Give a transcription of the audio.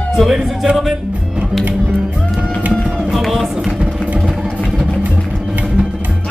So ladies and gentlemen, I'm awesome.